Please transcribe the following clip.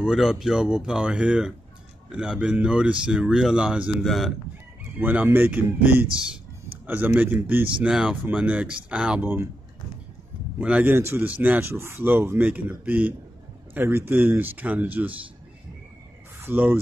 What up, y'all? Willpower here. And I've been noticing, realizing that when I'm making beats, as I'm making beats now for my next album, when I get into this natural flow of making a beat, everything's kind of just flows.